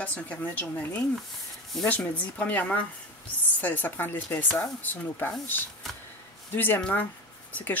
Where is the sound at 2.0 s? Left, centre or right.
Centre.